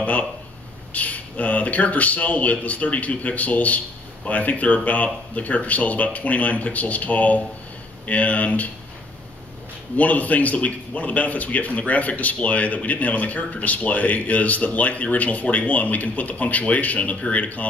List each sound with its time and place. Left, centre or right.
0.0 s a man's voice: left
9.9 s a man's voice: left